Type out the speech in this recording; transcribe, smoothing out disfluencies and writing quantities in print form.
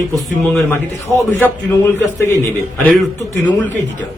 পশ্চিমবঙ্গের মাটিতে সব হিসাব তৃণমূলের কাছ থেকেই নেবে, আর এর উত্তর তৃণমূলকেই দিতে হবে।